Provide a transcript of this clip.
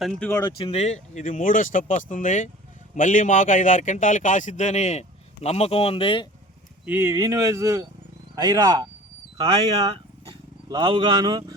తంతి కూడా వచ్చింది. ఇది మూడో స్టెప్ వస్తుంది. మళ్ళీ మాకు 5-6 క్వింటాలు కాసిద్దని నమ్మకం ఉంది. ఈ వీనివేజ్ ఐరా కాయ లావుగాను.